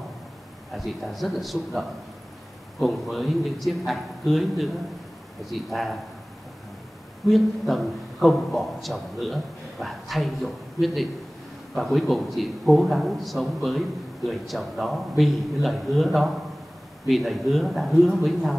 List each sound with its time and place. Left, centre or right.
0.7 s a man's voice: centre
7.2 s a man's voice: centre